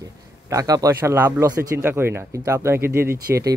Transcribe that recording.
টাকা পয়সা লাভ লসে চিন্তা করি না, কিন্তু আপনাকে দিয়ে দিচ্ছি, এটাই।